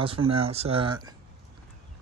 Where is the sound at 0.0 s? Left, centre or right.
Centre.